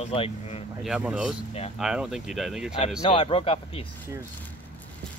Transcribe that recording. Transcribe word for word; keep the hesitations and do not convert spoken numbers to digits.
Was like, mm. You have one of those? Yeah. I don't think you did. I think you're trying to. I, no, I broke off a piece. Cheers.